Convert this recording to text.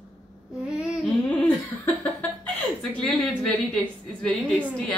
So clearly it's very tasty.